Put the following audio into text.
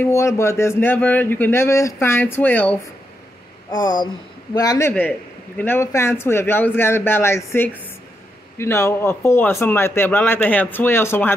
Water, but there's never, you can never find 12 where I live at. You can never find 12. You always got to buy like 6, you know, or 4 or something like that. But I like to have 12 so I won't have